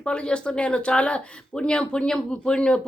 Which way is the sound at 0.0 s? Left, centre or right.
Left.